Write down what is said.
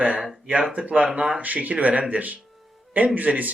Ve yarattıklarına şekil verendir. En güzel.